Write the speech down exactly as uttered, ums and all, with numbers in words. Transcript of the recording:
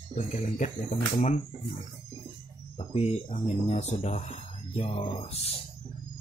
Lengket-lengket ya teman-teman. Nah, tapi anginnya sudah jos.